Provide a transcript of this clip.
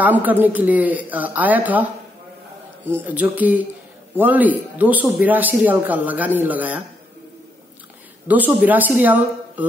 काम करने के लिए आया था, जो कि ओनली 282 रियाल का लगानी लगाया। 282 रियाल।